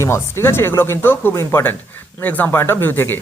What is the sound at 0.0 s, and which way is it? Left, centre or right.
Speech, left.